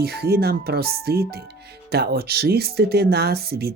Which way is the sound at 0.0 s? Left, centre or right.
Right.